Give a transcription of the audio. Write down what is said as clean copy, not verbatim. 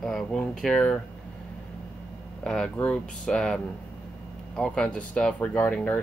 Wound care groups, all kinds of stuff regarding